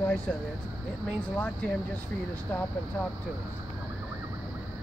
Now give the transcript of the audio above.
Nice of you. It means a lot to him just for you to stop and talk to us.